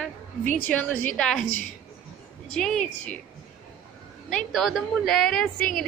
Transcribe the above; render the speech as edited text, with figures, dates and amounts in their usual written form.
20 anos de idade. Gente, nem toda mulher é assim.